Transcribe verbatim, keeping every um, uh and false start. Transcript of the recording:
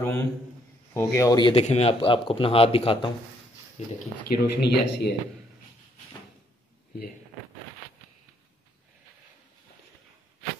Room हो गया। और ये देखिए मैं आप, आपको अपना हाथ दिखाता हूँ, ये देखिए इसकी रोशनी ऐसी है ये।